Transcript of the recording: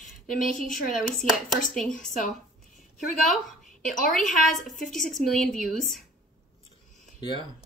They're making sure that we see it first thing. So here we go. It already has 56 million views. Yeah.